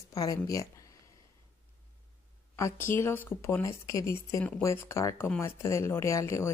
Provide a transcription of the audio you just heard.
Para enviar. Aquí los cupones que dicen Webcard, como este de L'Oreal.